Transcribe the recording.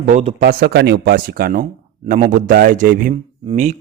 बौद्ध उपासक आणि उपासिकांनो, नमो बुद्धाय, जय भीम. मी.